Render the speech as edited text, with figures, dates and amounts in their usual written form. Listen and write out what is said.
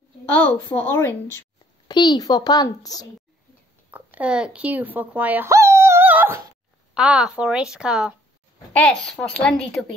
O for orange. P for pants. Q for choir. R for race car. S for Slendytubbies.